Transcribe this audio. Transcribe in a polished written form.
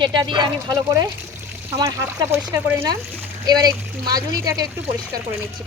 এটা দিয়ে আমি ভালো করে আমার হাতটা পরিষ্কার করে নিলাম। এবার এই মাজুনিটাকে একটু পরিষ্কার করে নিচ্ছি।